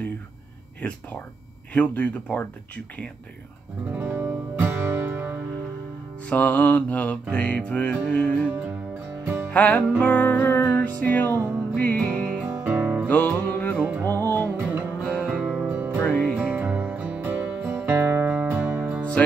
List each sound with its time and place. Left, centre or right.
0.8 s music: centre
3.9 s music: right
6.2 s music: left
9.5 s music: centre
12.6 s music: right
13.1 s music: left
14.6 s music: right
15.0 s music: centre
15.3 s music: centre
15.7 s music: right
16.0 s music: left
16.3 s music: right